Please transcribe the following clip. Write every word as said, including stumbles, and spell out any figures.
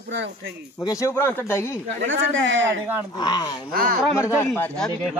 उठेगी। मुकेश ऊपर चढ़ेगी। हाँ, मर जाएगी।